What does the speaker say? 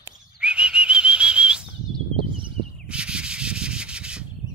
(no speech)